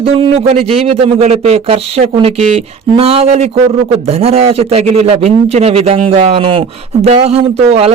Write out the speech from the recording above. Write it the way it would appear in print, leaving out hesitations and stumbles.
దున్నుకొని జీవితము గడిపే కర్షకునికి నాగలి కొర్రుకు ధనరాశి తగిలి లభించిన విధంగాను, దాహంతో.